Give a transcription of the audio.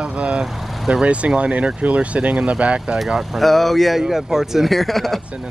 The Racingline intercooler sitting in the back that I got from. Oh yeah, you got parts in here. Yeah, it's sitting.